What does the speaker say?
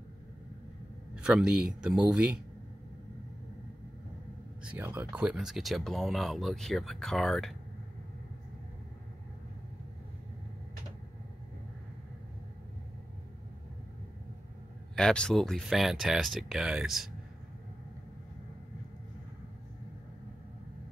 From the movie. See all the equipment's get you a blown out look here of the card. Absolutely fantastic, guys.